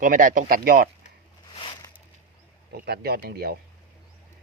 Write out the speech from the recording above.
ก็ไม่ได้ต้องตัดยอด ต้องตัดยอดอย่างเดียว